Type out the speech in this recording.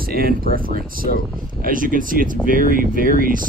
And preference. So as you can see, it's very, very